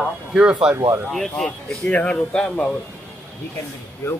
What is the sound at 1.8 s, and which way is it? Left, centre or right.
Speech, left.